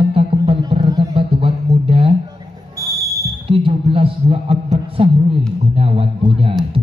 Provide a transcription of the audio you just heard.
Angka kembali bertambah Tuan Muda 17-24 Sahrul Gunawan punya.